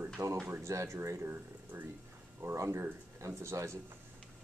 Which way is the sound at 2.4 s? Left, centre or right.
Right.